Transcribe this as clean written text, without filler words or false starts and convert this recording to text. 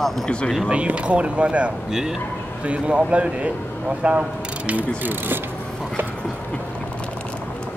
You can say hello. Are you recording right now? Yeah. So you're gonna upload it or sound? And you can see yourself.